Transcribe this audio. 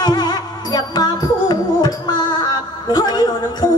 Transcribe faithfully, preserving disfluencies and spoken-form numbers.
อย่ามาพูดมาก เฮ้ย รอน้ำค้าง